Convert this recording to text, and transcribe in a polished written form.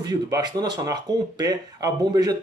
Bastando acionar com o pé a bomba ejetora.